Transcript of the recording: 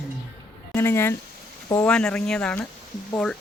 അങ്ങനെ ഞാൻ പോവാനിറങ്ങിയതാണ്. ഇപ്പോൾ.